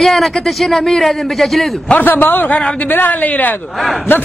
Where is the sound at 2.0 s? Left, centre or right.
Left.